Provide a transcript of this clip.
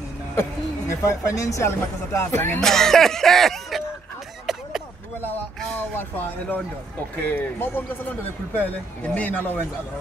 Nge-financial matasatasa ngemali. Amabhuluko lawa awashwa eLondon. Okay. Uma ubona umuntu waseLondon ekhuluphele, imina lo wenza lokho.